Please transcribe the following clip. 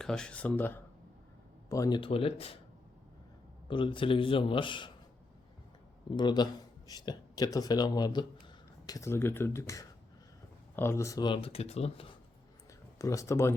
Karşısında banyo, tuvalet. Burada televizyon var. Burada işte kettle falan vardı. Kettle'ı götürdük. Arızası vardı kettle'ın. Burası da banyo.